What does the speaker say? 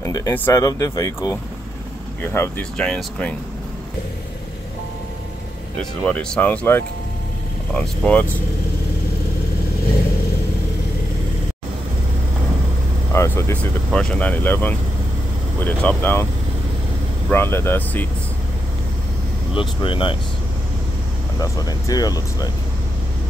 In the inside of the vehicle, you have this giant screen. This is what it sounds like on sports. Alright, so this is the Porsche 911 with the top down, brown leather seats. Looks pretty nice. And that's what the interior looks like.